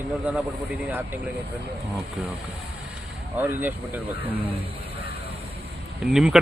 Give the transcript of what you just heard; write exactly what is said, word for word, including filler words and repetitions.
ಇನ್ನೂರು ದನ ಬಿಟ್ಬಿಟ್ಟಿದ್ದೀನಿ ಆರು ತಿಂಗಳಿಗೆ ಇದರಲ್ಲಿ. Okay okay. ಅವ್ರು ಇನ್ನೆಷ್ಟು ಬಿಟ್ಟಿರ್ಬೇಕು. ಹ್ಞೂ, ನಿಮ್ಮ ಕಡೆ.